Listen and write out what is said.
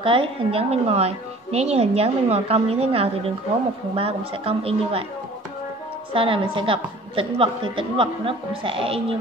Cái hình dáng bên ngoài, nếu như hình dáng bên ngoài cong như thế nào thì đường khối 1/3 cũng sẽ cong y như vậy. Sau này mình sẽ gặp tĩnh vật thì tĩnh vật nó cũng sẽ y như.